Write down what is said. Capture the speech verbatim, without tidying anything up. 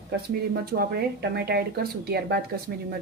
કશ્મીરી મરચું આપણે ટમેટા એડ કરશું ત્યારબાદ કશ્મીરી મરચું.